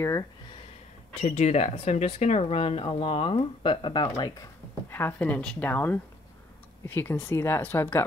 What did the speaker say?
Here to do that. So I'm just going to run along, but about like half an inch down, if you can see that. So I've got